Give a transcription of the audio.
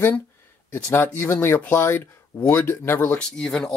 It's not evenly applied. Wood never looks even.